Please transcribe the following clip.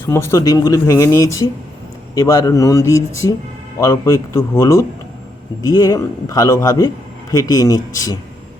সমস্ত ডিমগুলি ভেঙে নিয়েছি। এবার নুন দিয়ে দিচ্ছি, অল্প একটু হলুদ দিয়ে ভালোভাবে ফেটিয়ে নিচ্ছি।